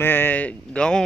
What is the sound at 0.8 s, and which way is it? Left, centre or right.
Speech, centre.